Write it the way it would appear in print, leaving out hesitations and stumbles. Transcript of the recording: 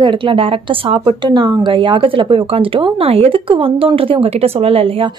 எடுக்கல, டேரெக்டாக சாப்பிட்டு நாங்கள் யாகத்தில் போய் உட்காந்துட்டோம். நான் எதுக்கு வந்தோன்றதே உங்ககிட்ட சொல்லலை இல்லையா?